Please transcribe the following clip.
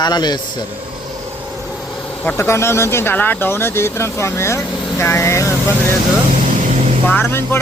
తాళాలు వేసేసారు. పుట్టకొండ నుంచి ఇంకా అలా డౌన్ దిగుతున్నాం స్వామి, ఇంకా ఏం ఇబ్బంది లేదు. ఫార్మింగ్ కూడా.